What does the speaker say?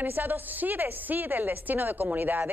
Organizado sí decide el destino de comunidades.